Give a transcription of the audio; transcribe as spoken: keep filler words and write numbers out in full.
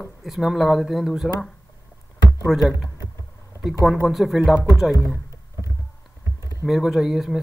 इसमें हम लगा देते हैं दूसरा प्रोजेक्ट कि कौन कौन से फील्ड आपको चाहिए। मेरे को चाहिए इसमें।